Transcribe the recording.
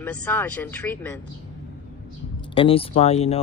Massage and treatment. Any spa you know?